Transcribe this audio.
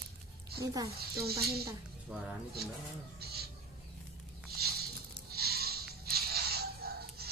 Ini ta, tumpahin ta. Suaranya kembali.